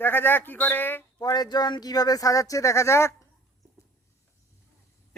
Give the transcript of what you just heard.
দেখা যাক কি করে পরের জন কিভাবে সাজাচ্ছে, দেখা যাক।